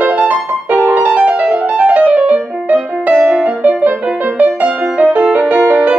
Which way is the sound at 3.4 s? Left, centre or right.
Right.